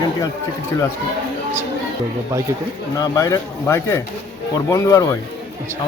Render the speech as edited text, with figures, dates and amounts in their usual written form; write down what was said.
Ticket ছিল আজকে। বাইকে করে? না, বাইরে বাইকে ওর বন্ধু আর ওই।